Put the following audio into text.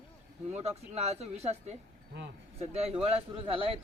Haemotoxic नावाचं विष असते. सध्या हिवाळा सुरू झाला आहे.